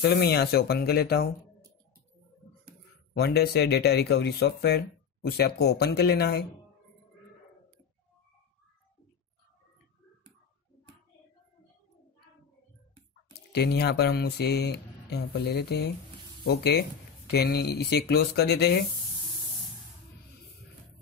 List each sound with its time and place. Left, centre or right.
0.0 s speech: left
3.2 s speech: left
13.5 s speech: left